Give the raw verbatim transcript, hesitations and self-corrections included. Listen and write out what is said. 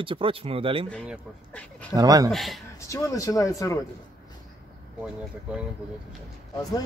Будете против, мы удалим. Да мне пофиг. Нормально? С чего начинается Родина? Ой, нет, такое не буду отвечать. А знаете,